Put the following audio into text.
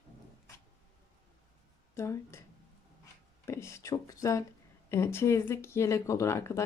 4, 5. Çok güzel çeyizlik yelek olur arkadaşlar.